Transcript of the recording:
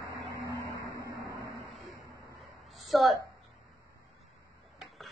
So.